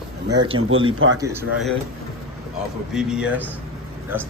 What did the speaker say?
American Bully pockets right here off of VVS. That's